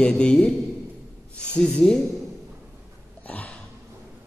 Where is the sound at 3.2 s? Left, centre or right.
Left.